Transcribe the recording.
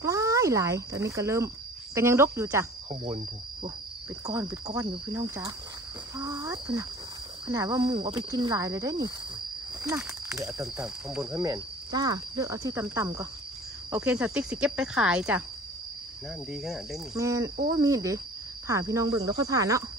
หลายหลาย ตอนนี้ก็เริ่ม ก็ยังดกอยู่จ้ะ ข้างบนพู้น โอ้ เป็นก้อนเป็นก้อนอยู่พี่น้องจ๋า ป๊าด พุ่นน่ะ ขนาดว่าหมูเอาไปกินหลายเลยได้นี่ น่ะ เดี๋ยวเอาต่ำๆ ข้างบนค่อยแม่น จ้า เลือกเอาที่ต่ำๆ ก่อน โอเค สาวติ๊กสิเก็บไปขายจ้ะ น้ำดีขนาดได้นี่ แม่น โอ้ย มีดเด้ ผ่าพี่น้องเบิ่งแล้วค่อยผ่าเนาะ